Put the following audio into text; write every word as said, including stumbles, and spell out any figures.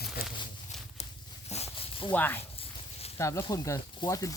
ว้าย สามแล้วคนก็คว้าจน